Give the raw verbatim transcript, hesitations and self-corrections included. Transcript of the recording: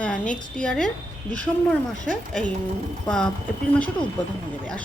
Next ইয়ারের December মাসে, এই এপ্রিল মাসে ওটা উদ্বোধন হয়ে যাবে। আর।